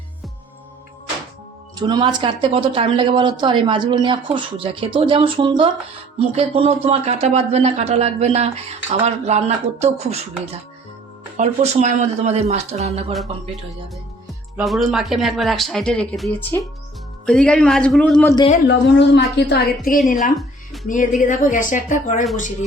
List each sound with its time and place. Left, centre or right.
1.7 s a woman's voice: centre
14.3 s speech: centre
18.3 s speech: left
18.7 s a woman's voice: left